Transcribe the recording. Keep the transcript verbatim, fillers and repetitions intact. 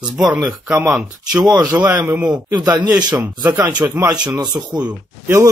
сборных команд, чего желаем ему и в дальнейшем заканчивать матчи на сухую. И